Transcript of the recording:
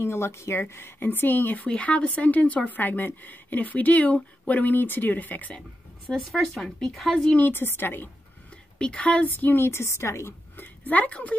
A look here and seeing if we have a sentence or fragment, and if we do, what do we need to do to fix it? So this first one, because you need to study. Because you need to study. Is that a complete